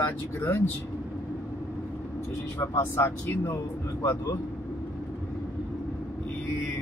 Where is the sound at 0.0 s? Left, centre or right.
Left.